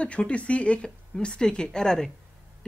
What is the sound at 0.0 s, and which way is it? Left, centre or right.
Speech, left.